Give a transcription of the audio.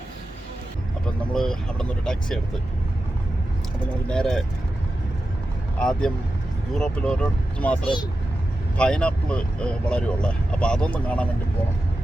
അപ്പം നമ്മൾ അവിടെ നിന്നൊരു ടാക്സി എടുത്ത് അപ്പം നമുക്ക് നേരെ ആദ്യം യൂറോപ്പിൽ ഓരോരുത്തർ മാത്രമേ പൈനാപ്പിൾ വളരുള്ളൂ. അപ്പോൾ അതൊന്നും കാണാൻ വേണ്ടി പോകണം.